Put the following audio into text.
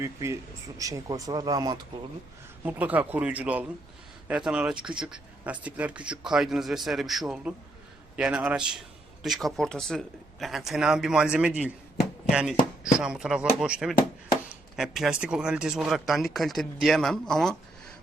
Büyük bir şey koysalar daha mantıklı olurdu. Mutlaka koruyuculu alın. Zaten araç küçük, lastikler küçük, kaydınız vesaire bir şey oldu. Yani araç dış kaportası yani fena bir malzeme değil. Yani şu an bu taraflar boş tabii de. Yani plastik kalitesi olarak dandik kalite diyemem ama.